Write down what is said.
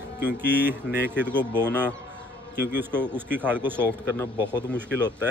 क्योंकि नए खेत को बोना, क्योंकि उसकी खाद को सॉफ्ट करना बहुत मुश्किल होता है।